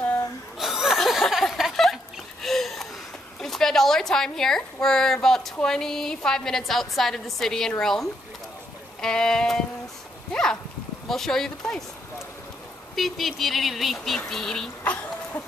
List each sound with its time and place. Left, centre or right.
0.6 s chuckle: centre
2.4 s a sound: centre
3.3 s a woman's voice: centre
9.0 s sheep: centre
11.1 s a woman's voice: centre
12.9 s a woman's voice: centre
14.3 s sheep: centre